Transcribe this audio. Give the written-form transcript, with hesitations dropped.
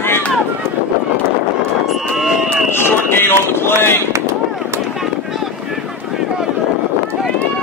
Short gain on the play.